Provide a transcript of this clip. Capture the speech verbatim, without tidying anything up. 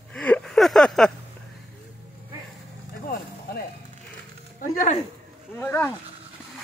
Eh, gua mana? Mana ya? Anjay, bumerang.